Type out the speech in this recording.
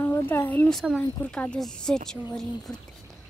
Da, nu s-a mai încurcat de 10 ori învârtit.